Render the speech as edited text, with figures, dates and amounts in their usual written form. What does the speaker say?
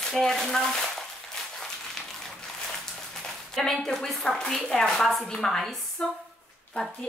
Esterna. Ovviamente questa qui è a base di mais, infatti.